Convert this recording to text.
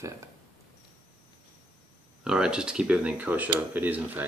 Feb. Alright, just to keep everything kosher, it is in fact